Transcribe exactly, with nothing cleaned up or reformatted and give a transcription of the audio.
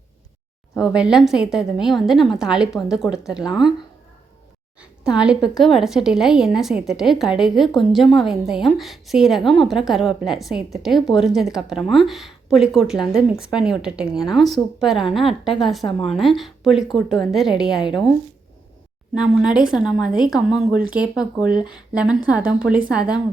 So வெல்லம் சேர்த்ததுமே வந்து நம்ம தாளிப்பு வந்து கொடுத்துடலாம். தாளிப்புக்கு வடைச்சட்டியில் எண்ணெய் சேர்த்துட்டு கடுகு, கொஞ்சமாக வெந்தயம், சீரகம், அப்புறம் கருவேப்பிலை சேர்த்துட்டு பொரிஞ்சதுக்கப்புறமா புளிக்கூட்டில் வந்து மிக்ஸ் பண்ணி விட்டுட்டிங்கன்னா சூப்பரான அட்டகாசமான புளிக்கூட்டு வந்து ரெடி ஆகிடும். நான் முன்னாடியே சொன்ன மாதிரி கம்மங்கூழ், கேப்பக்கூழ், லெமன் சாதம், புளி சாதம்.